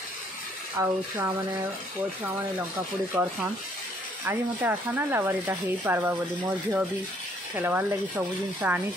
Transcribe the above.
ଆଉ ଛୁଆମାନେ, ପୁଅ ଛୁଆମାନେ ଲଙ୍କା ପୋଡ଼ି କରସନ୍। ଆଜି ମତେ ଆଶା ନାଇଁ ଲାଗବାର୍ ଇଟା ହେଇପାରବା ବୋଲି। ମୋର୍ ଝିଅ ବି ଖେଲବାର୍ ଲାଗି ସବୁ ଜିନିଷ ଆନି।